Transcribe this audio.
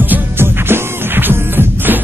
(no speech)